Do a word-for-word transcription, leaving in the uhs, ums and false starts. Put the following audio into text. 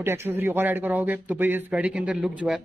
Accessory और add कराओगे तो भाई इस गाड़ी के अंदर लुक जो है।